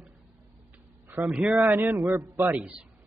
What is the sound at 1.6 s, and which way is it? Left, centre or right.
Speech, right.